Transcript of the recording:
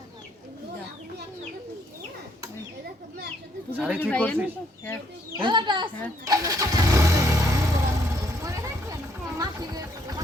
শাড়ি ঠিক করছিস? হ্যাঁ।